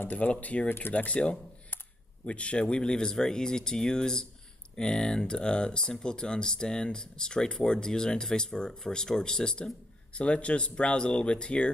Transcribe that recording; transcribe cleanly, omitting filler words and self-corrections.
Developed here at Reduxio, which we believe is very easy to use and simple to understand, straightforward user interface for a storage system. So let's just browse a little bit here.